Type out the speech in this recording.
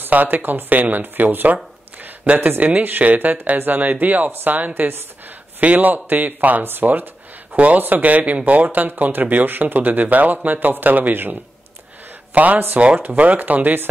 Static confinement fusor that is initiated as an idea of scientist Philo T. Farnsworth, who also gave important contribution to the development of television. Farnsworth worked on this